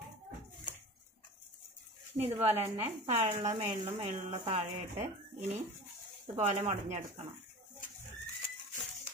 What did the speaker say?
ഇനി ഇതുപോലെ തന്നെ താഴെയുള്ള മേളിലും മേളിലുള്ള താഴെയായിട്ട് ഇനി ഇതുപോലെ മുടഞ്ഞെടുക്കണം.